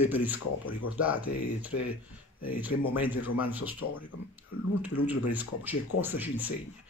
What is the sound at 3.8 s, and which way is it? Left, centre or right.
Speech, left.